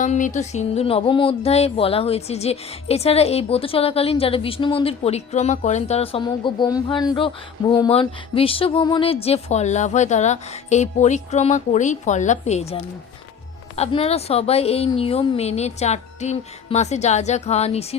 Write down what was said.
অমৃত সিন্ধু নবম অধ্যায়ে বলা হয়েছে যে এছাড়া এই ব্রত চলাকালীন যারা বিষ্ণু মন্দির পরিক্রমা করেন তারা সমগ্র ব্রহ্মাণ্ড ভ্রমণ, বিশ্ব ভ্রমণের যে ফল লাভ হয় তারা এই পরিক্রমা করেই ফল লাভ পেয়ে যান। আপনারা সবাই এই নিয়ম মেনে 4টি মাসে যা যা খাওয়া নিষিদ্ধ।